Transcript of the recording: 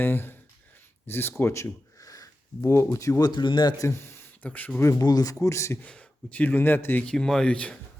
Зіскочив. Бо оті от люнети, так щоб ви були в курсі, оті люнети, які мають.